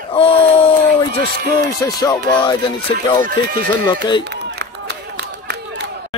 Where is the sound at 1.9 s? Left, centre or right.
Centre.